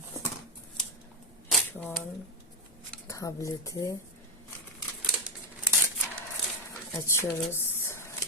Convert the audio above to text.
Şu an tableti açıyoruz.